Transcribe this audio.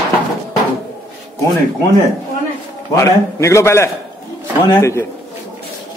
कौन है? कौन है? कौन है? कौन है? निकलो पहले। कौन है? देखिए।